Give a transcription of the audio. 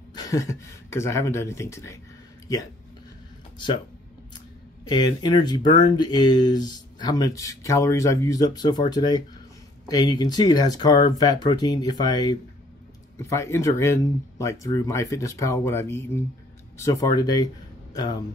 Because I haven't done anything today yet. So, and energy burned is how much calories I've used up so far today. And you can see it has carb, fat, protein. If I enter in like through MyFitnessPal what I've eaten so far today,